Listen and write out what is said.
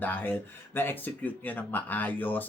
Dahil na-execute niya ng maayos.